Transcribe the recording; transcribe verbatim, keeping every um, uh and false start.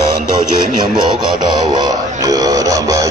Doje Nyambo Kadawa Ramba.